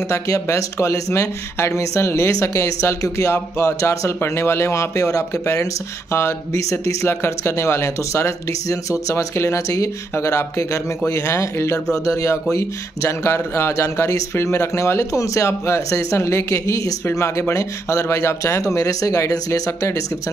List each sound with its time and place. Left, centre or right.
0.1 s speech: left